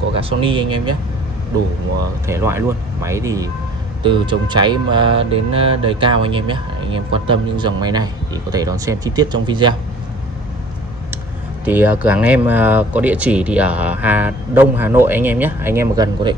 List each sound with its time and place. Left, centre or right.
0.2 s speech: centre
2.2 s speech: centre
11.6 s speech: centre